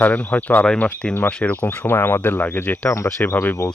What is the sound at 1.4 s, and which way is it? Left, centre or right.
Speech, left.